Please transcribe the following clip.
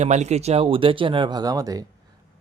या मालिकेच्या उद्याच्या येणाऱ्या भागामध्ये.